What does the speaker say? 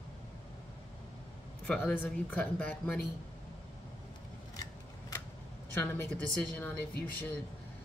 For others of you, cutting back money, trying to make a decision on if you should